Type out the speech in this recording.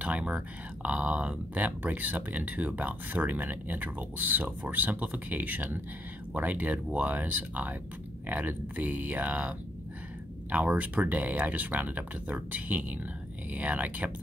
Timer, that breaks up into about 30-minute intervals. So for simplification, what I did was I added the hours per day. I just rounded up to 13, and I kept